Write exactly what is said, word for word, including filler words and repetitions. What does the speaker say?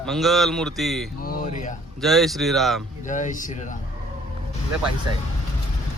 मंगल मूर्ती. मोरया. जय श्रीराम. जय श्रीराम. लय पैसा आहे.